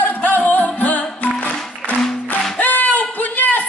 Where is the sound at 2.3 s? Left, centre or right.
Left.